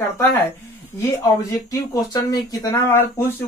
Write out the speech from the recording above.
करता है। ये ऑब्जेक्टिव क्वेश्चन में कितना बार पूछ।